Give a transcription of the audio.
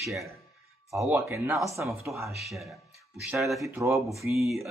الشارع، فهو كأنها أصلا مفتوحة على الشارع، والشارع ده فيه تراب وفيه.